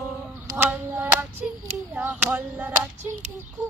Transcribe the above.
Hollarachi, hollarachi, ku.